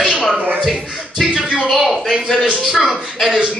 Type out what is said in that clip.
Anointing teacheth you of all things, and is true, and is